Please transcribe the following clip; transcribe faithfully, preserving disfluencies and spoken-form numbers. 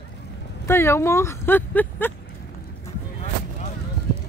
Tôi giống mô.